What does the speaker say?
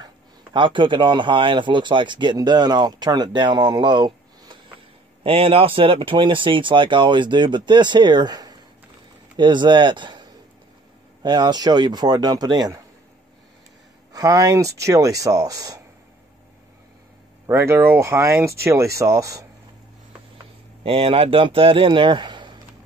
I'll cook it on high, and if it looks like it's getting done, I'll turn it down on low. And I'll set it between the seats like I always do. But this here is that, well, I'll show you before I dump it in. Heinz chili sauce. Regular old Heinz chili sauce. And I dump that in there.